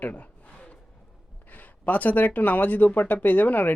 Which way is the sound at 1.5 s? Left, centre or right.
Left.